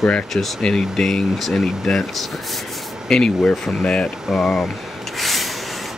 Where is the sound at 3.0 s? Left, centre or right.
Centre.